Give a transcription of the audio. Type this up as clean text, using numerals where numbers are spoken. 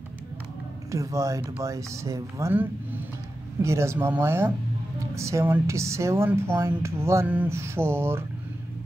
Divide by 7، گیر از ما مایه 77.14.